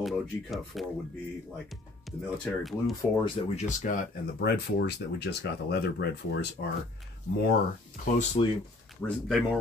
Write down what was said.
Old OG Cut 4 would be like the military blue fours that we just got, and the bred fours that we just got, the leather bred fours, are more closely, they more